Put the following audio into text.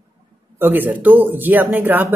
Okay sir, तो ये आपने ग्राफ।